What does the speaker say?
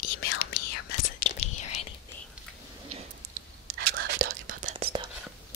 Email me or message me or anything. I love talking about that stuff.